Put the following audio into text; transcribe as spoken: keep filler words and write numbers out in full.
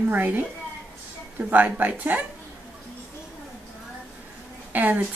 Writing. Divide by ten. And the